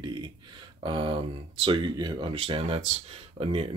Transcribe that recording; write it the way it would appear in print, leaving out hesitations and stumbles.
So you understand that's a